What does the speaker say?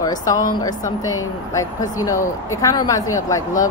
Or a song or something, like, because you know, it kind of reminds me of like Love.